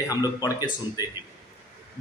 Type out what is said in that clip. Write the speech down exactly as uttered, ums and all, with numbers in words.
हम लोग पढ़ के सुनते हैं।